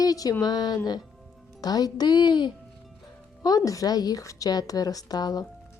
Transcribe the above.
І мене. Та йди. От вже їх вчетверо стало.